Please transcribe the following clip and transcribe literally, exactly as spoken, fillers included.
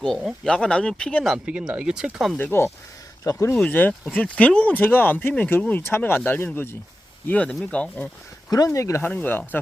어? 야가 나중에 피겠나 안 피겠나 이게 체크하면 되고. 자, 그리고 이제 결국은 제가 안 피면 결국은 이 참외가 안 달리는 거지. 이해가 됩니까? 어. 그런 얘기를 하는 거야. 자.